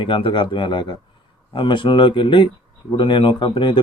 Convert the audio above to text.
మీకు అందరికీ అర్థమయ్యేలాగా. ఆ మిషన్లోకి వెళ్ళి ఇప్పుడు నేను కంపెనీ.